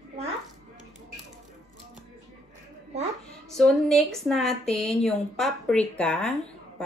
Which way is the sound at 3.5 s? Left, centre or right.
Centre.